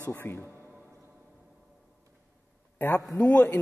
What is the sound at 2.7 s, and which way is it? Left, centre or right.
Speech, left.